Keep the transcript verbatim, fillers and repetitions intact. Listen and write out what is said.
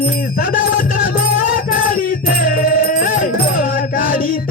सदावता डोळा काढीते, डोळा काढीते.